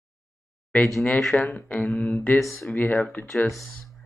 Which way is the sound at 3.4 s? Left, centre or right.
Centre.